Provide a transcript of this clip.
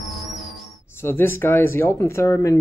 So this guy is the OpenTheremin.